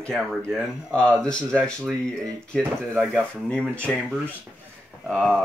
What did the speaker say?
Camera again. This is actually a kit that I got from Neiman Chambers.